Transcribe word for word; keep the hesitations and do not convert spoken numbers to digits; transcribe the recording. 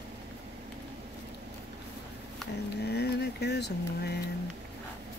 And then it goes on.